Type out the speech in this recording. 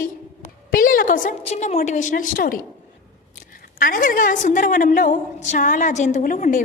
పిల్లల కోసం చిన్న మోటివేషనల్ స్టోరీ. అనగనగా సుందరవనంలో చాలా జంతువులు ఉండేవి.